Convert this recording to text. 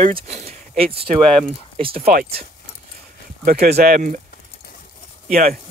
It's to fight, because you know,